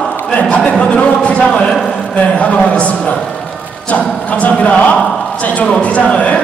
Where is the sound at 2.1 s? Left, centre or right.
Left.